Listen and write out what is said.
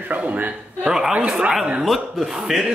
Trouble, man. Bro, I looked the fittest.